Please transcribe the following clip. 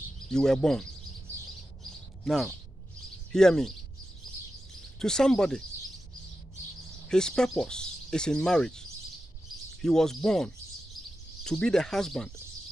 You were born. Now, hear me. To somebody, his purpose is in marriage. He was born to be the husband.